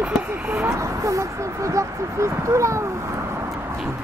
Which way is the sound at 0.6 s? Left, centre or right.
Right.